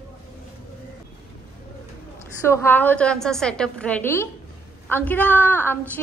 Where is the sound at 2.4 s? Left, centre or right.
Centre.